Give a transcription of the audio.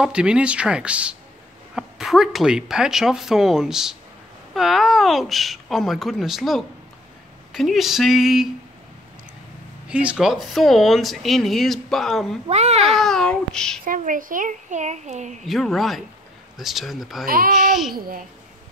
Stopped him in his tracks. A prickly patch of thorns. Ouch! Oh my goodness, look. Can you see? He's got thorns in his bum. Wow. Ouch! It's over here, here, here. You're right. Let's turn the page. And here.